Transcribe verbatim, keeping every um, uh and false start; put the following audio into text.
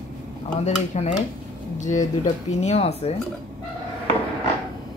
আমাদের এখানে যে দুটা পিনিও আছে।